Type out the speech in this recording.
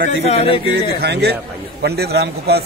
TV channel के लिए दिखाएंगे पंडित रामकृपाल।